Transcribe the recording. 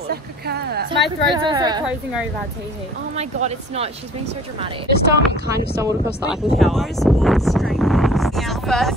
Sacré-Cœur. My throat's also closing over, Teehee. Oh my god, it's not. She's being so dramatic. Just kind of stumbled across the Eiffel Tower. Almost walked straight past. This is the first